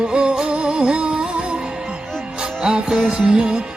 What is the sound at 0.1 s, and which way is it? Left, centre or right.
Music, right.